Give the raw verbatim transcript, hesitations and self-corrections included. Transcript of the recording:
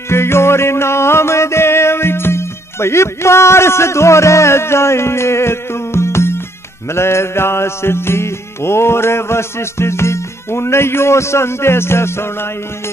Your नाम देव भाई पारस दोरे जाइए तू। मिले व्यास जी और वशिष्ठ जी उन यो संदेश सुनाइए।